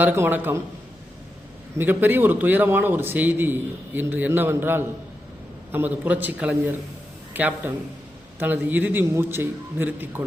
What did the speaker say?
எல்லாருக்கும் வணக்கம். மிகப்பெரிய ஒரு துயரமான ஒரு செய்தி இன்று என்னவென்றால், நமது புரட்சி கலைஞர் கேப்டன் தனது இறுதி மூச்சை நிறுத்தி.